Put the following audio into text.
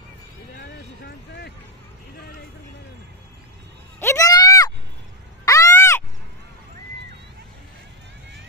इधर आओ।